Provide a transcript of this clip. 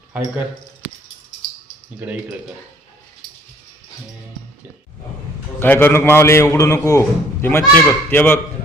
हाय कर इकडे, इकडे कर. काय करू नको मावले, उघडू नको. ते मच्छी बघ, ते बघ.